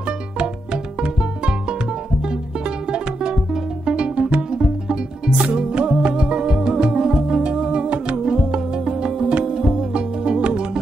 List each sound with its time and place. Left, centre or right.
1.0 s music: right